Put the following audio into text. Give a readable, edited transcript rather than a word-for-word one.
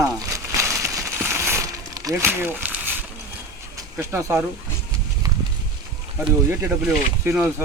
APO Krishna sir మరియు ATW Srinivas.